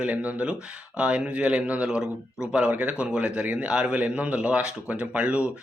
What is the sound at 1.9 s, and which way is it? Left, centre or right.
Speech, centre.